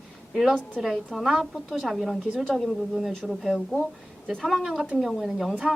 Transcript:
일러스트레이터나 포토샵 이런 기술적인 부분을 주로 배우고 이제 3학년 같은 경우에는 영상